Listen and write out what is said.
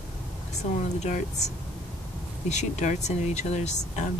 I saw one of the darts. They shoot darts into each other's abdomens.